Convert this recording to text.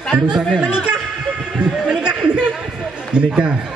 Urusannya Menikah. Menikah. Menikah.